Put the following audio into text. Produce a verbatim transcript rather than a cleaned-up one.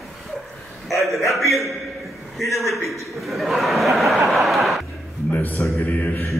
Ajde, napij i nemoj piti. Ne sagriješi.